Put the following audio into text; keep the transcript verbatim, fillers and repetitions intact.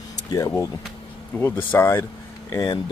Yeah, we'll, we'll decide. And